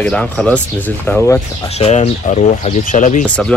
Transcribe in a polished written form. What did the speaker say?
يا جدعان خلاص نزلت اهوت عشان أروح أجيب شلبي، بس قبل.